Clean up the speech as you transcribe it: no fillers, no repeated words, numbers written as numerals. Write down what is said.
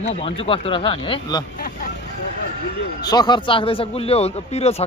म भन्छु कस्तो रहेछ नि है। ल सखर चाख्दैछ, गुलियो हुन्छ पिरो छ।